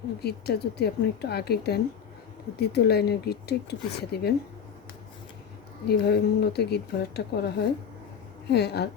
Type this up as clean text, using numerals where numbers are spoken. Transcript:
গিটটা যদি আপনি একটু আগে দেন, তো দ্বিতীয় লাইনের গিটটা একটু পিছিয়ে দিবেন। এইভাবে মূলত গিট ভরাটটা করা হয়। হ্যাঁ, আর।